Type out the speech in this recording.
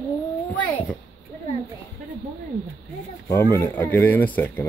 1 minute, I'll get it in a second.